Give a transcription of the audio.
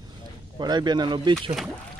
Por ahí vienen los bichos.